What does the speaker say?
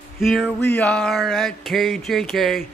Here we are at KJK.